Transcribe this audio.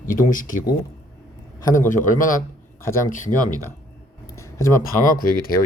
이동시키고 하는 것이 얼마나 가장 중요합니다. 하지만 방화구역이 되어